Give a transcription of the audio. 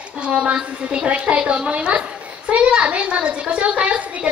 パフォーマンスさせていただきたいと思います。それではメンバーの自己紹介をさせていただ